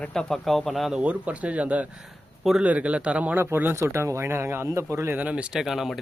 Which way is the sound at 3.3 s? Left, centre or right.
Right.